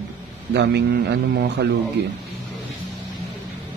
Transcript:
Daming ano mga kalugi.